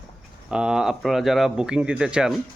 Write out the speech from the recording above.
আপনারা যারা বুকিং দিতে চান।